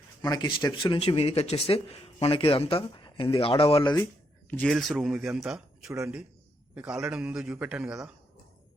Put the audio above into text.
మనకి స్టెప్స్ నుంచి మీదకి వచ్చేస్తే మనకి అంతా ఇది ఆడవాళ్ళది జైల్స్ రూమ్. ఇది అంతా చూడండి, మీకు ఆల్రెడీ ముందు చూపెట్టాను కదా.